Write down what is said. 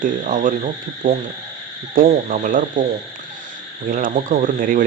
அவரை நோக்கி போங்க, போவோம், நாம் எல்லோரும் போவோம். ஓகேங்களா? நமக்கும் அவர் நிறைய.